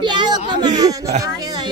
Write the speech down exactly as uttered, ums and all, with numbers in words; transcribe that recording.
Camarada, no le queda.